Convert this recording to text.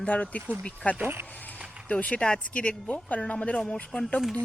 সন্ধ্যারতি খুব বিখ্যাত, তো সেটা আজকে দেখবো, কারণ আমাদের অমরকণ্টক।